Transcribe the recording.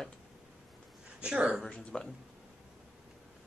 Like? The Sure. Versions button.